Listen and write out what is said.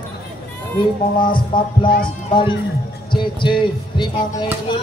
15-14 kembali CC terima.